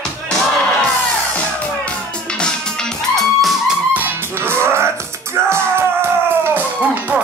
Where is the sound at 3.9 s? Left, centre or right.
Right.